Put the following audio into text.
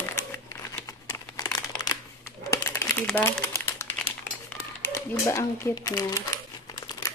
Diba? Diba ang cute niya?